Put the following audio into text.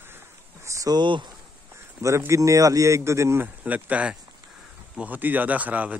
सो बर्फ गिरने वाली है एक दो दिन में लगता है, बहुत ही ज़्यादा ख़राब है।